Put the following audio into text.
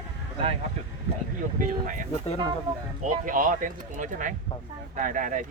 ได้ครับจุดของพี่ลงทะเบียนอยู่ตรงไหนอะ อยู่เต็นท์นะครับ โอเคอ๋อเต็นท์ตรงนู้นใช่ไหม ได้ได้ได้.